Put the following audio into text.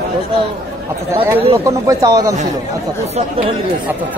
আচ্ছা, 1,90,000 চাওয়া দাম ছিল। আচ্ছা। 75 হলে। আচ্ছা।